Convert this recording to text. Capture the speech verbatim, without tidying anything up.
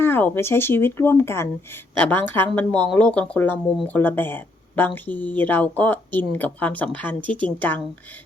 าวไปใช้ชีวิตร่วมกัน แต่บางครั้งมันมองโลกกันคนละมุมคนละแบบ บางทีเราก็อินกับความสัมพันธ์ที่จริงจัง